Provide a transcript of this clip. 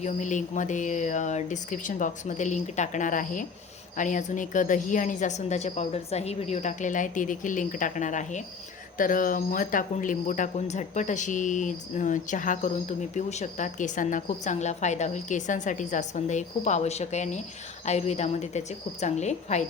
मी लिंकमध्ये description बॉक्समध्ये link टाकणार आहे आणि अजून एक दही आणि जास्वंदाच्या पावडरचाही व्हिडिओ टाकलेला आहे, ते देखील लिंक टाकणार आहे. तर मध टाकून, लिंबू टाकून झटपट अशी चहा करून तुम्ही पिऊ शकतात. केसांना खूप चांगला फायदा होईल. केसांसाठी जास्वंद हे खूप आवश्यक आहे आणि आयुर्वेदामध्ये त्याचे खूप चांगले फायदे.